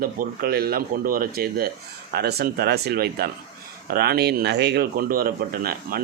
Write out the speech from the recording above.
பொருட்கள் எல்லாம் கொண்டு வரச் செய்து அரசன் தராசில் வைத்தான். ராணியின் நகைகள் கொண்டு வரப்பட்டன.